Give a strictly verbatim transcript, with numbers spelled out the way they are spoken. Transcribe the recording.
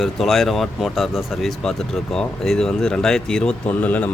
ஒரு தொள்ளாயிரம் what motor தான் சர்வீஸ் பார்த்துட்ருக்கோம். இது வந்து ரெண்டாயிரத்தி இருபத்தொன்னில் நம்ம.